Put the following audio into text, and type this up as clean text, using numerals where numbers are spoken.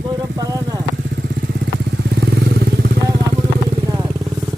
ভৈরব পালা না, হিংসা কামনা করিবি না।